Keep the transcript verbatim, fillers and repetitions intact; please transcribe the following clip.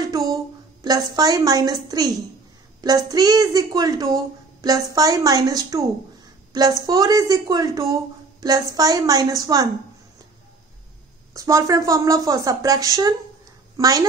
To plus five minus three plus three is equal to plus five minus two plus four is equal to plus five minus one. Small friend formula for subtraction, minus.